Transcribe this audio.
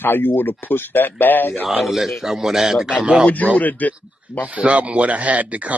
How you would have pushed that bag? If that Yeah, I let would have been someone had to come out, like what would you bro. would have did? My fault. Something would have had to come.